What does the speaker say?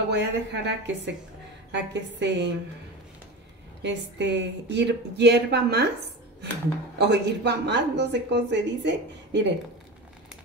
Voy a dejar a que se hierva más o hirva más, no sé cómo se dice. Miren.